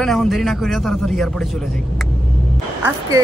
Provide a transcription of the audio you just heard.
এখন দেরি না করে তাড়াতাড়ি এয়ারপোর্টে চলে যাই। আজকে।